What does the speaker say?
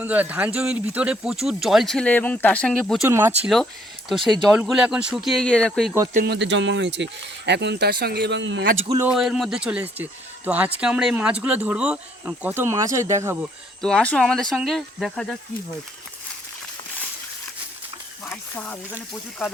বন্ধুরা, ধান জমির ভিতরে প্রচুর জল ছিল এবং তার সঙ্গে প্রচুর মাছ ছিল। তো সেই জলগুলো এখন শুকিয়ে গিয়ে দেখো এই গর্তের মধ্যে জমা হয়েছে এখন, তার সঙ্গে এবং মাছগুলো এর মধ্যে চলে এসেছে। তো আজকে আমরা এই মাছগুলো ধরবো, কত মাছ হয় দেখাবো। তো আসো আমাদের সঙ্গে, দেখা যাক কী হয়। ভাই সাহেব, এখানে প্রচুর কাদা।